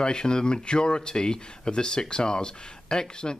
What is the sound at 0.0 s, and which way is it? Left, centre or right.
Speech, left.